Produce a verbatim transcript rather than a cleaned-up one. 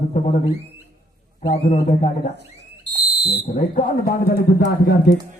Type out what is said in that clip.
ಮನವಿ ಕಾದು ನೋಡಬೇಕಾಗಿದೆ. ರೈಟ್ ಕಾರ್ನರ್ ಭಾಗದಲ್ಲಿ ಆಟಗಾರ್ತಿ.